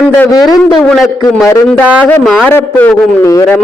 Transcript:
அந்த விருந்து உனக்கு மருந்தாக மாறப்போகும் நேரம்.